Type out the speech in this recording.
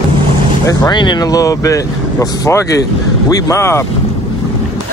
It's raining a little bit, but fuck it. We mob.